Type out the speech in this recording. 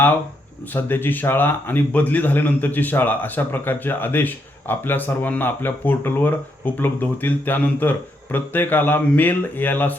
नाव, सध्याची शाळा आणि बदली झाल्यानंतरची शाळा अशा प्रकारचे आदेश आपल्या सर्वांना आपल्या पोर्टलवर उपलब्ध होतील. त्यानंतर प्रत्येकाला मेल यायला.